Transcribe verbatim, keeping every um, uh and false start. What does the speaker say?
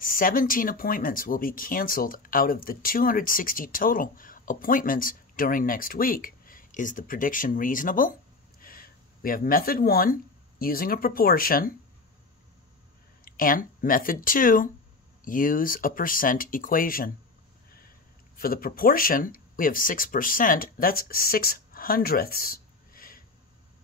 seventeen appointments will be canceled out of the two hundred sixty total appointments during next week. Is the prediction reasonable? We have method one, using a proportion, and method two, use a percent equation. For the proportion, we have six percent, that's six hundredths.